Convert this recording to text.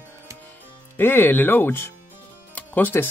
Lelouch. Coste